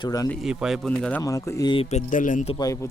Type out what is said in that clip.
చూడండి, ఈ పైప్ ఉంది కదా మనకు, ఈ పెద్ద లెంత్ పైపు.